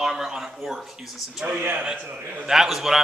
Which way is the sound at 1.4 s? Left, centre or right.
Right.